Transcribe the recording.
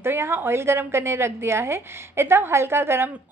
तो यहाँ ऑयल गरम करने रख दिया है, एकदम हल्का गरम।